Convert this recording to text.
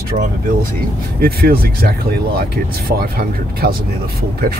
Drivability, it feels exactly like its 500 cousin in a full petrol.